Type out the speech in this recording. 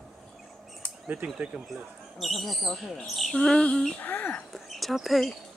Mating taking place. 哦，他们要交配了。嗯，交配。